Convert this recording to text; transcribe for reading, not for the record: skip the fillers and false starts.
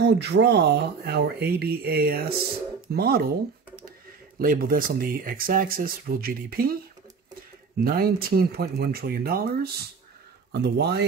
Now draw our ADAS model. Label this on the x-axis, real GDP, $19.1 trillion. On the